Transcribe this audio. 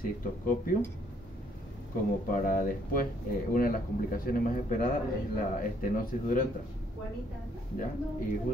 Cistoscopio como para después. Una de las complicaciones más esperadas es la estenosis de uretra. ¿Ya? Y